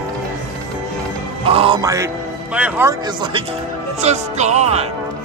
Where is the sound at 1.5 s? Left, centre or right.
Centre.